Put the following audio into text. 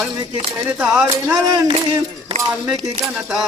వాల్మీకి చరిత వినరండి, వాల్మీకి ఘనత.